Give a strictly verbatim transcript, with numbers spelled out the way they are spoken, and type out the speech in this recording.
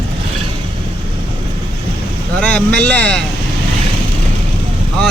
വേറെ M L A. ആ.